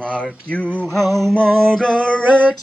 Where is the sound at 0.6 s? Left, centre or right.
Right.